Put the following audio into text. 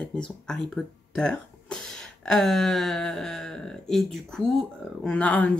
Maison Harry Potter. Et du coup, on a un